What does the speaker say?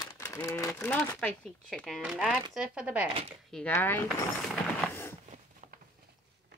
And some more spicy chicken. That's it for the bag, you guys.